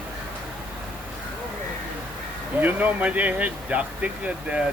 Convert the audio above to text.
Uno म्हणजे हे जागतिक.